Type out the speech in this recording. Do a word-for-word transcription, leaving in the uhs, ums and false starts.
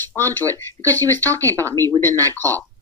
Respond to it because he was talking about me within that call.